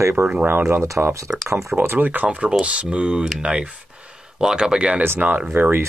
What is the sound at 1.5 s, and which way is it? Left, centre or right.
Speech, right.